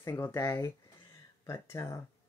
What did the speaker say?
Single day. But